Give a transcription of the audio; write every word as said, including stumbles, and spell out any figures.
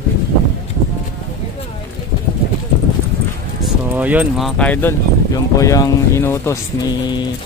So yun mga ka-idol, yun po yung inutos ni